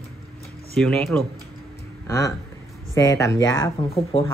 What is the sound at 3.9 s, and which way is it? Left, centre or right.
Speech, left.